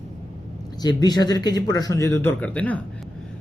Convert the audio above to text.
যে 20,000 KG production যেহেতু দরকার, তাই না?